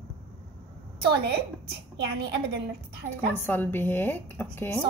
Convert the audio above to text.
Solid يعني ابدا ما بتتحرك. تكون صلبة هيك. Okay.